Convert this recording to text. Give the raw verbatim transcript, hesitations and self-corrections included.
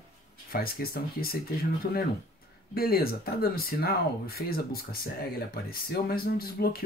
Faz questão que esse aí esteja no tuner um. Beleza, tá dando sinal, fez a busca cega, ele apareceu, mas não desbloqueou.